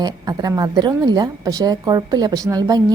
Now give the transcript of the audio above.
അത്ര മധുരമൊന്നുമില്ല, പക്ഷേ കുഴപ്പമില്ല. പക്ഷെ നല്ല ഭംഗി.